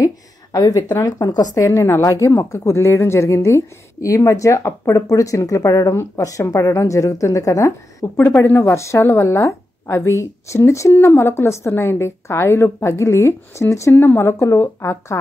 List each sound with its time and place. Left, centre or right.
0.0 s a woman's voice: left
8.2 s a woman's voice: left